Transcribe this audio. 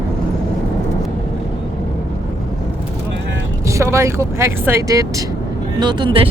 সবাই খুব এক্সাইটেড নতুন দেশ।